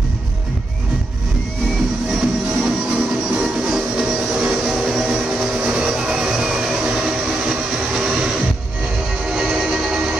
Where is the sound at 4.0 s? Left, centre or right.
Centre.